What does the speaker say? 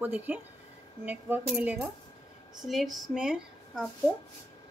देखिए नेक वर्क मिलेगा, स्लीव्स में आपको।